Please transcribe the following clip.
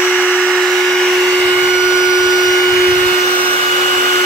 (no speech)